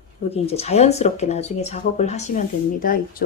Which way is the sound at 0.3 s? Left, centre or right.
Centre.